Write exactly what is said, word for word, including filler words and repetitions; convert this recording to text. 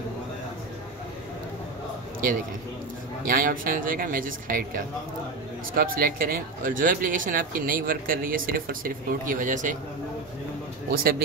ये देखें, यहाँ ऑप्शन आ जाएगा मैजिस्क हाइड का, इसको आप सिलेक्ट करें और जो एप्लीकेशन आपकी नहीं वर्क कर रही है सिर्फ और सिर्फ रूट की वजह से, उस।